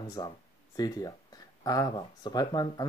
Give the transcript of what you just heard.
Langsam, seht ihr. Aber sobald man